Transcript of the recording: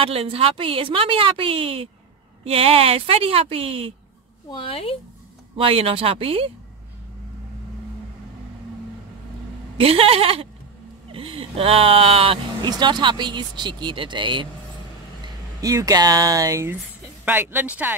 Madeline's happy. Is Mommy happy? Yeah, is Freddie happy? Why? Why are you not happy? He's not happy, he's cheeky today. You guys. Right, lunchtime.